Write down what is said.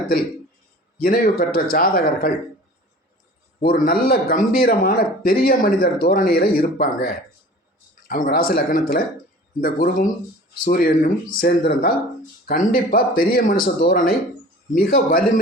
இணைவு பெற்ற ஜாதகர்கள் ஒரு நல்ல கம்பீரமான பெரிய மனிதர் தோரணையில் இருப்பாங்க. அவங்க ராசி லக்னத்தில் இந்த குருவும் சூரியனும் சேர்ந்திருந்தால் கண்டிப்பாக பெரிய மனுஷ தோரணை மிக வலிமை.